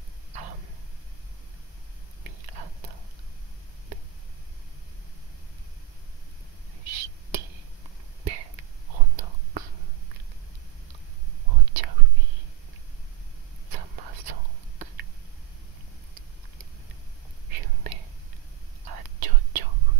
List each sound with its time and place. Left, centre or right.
0.3 s a sound: right
2.2 s whispering: right
6.8 s a sound: right
8.2 s whispering: right
11.4 s whispering: right
13.7 s whispering: right
17.5 s whispering: right